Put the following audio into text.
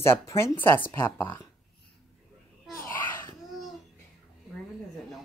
A Princess Peppa. Yeah. Grandma doesn't know.